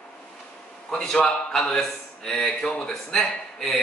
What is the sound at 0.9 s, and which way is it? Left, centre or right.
Speech, centre.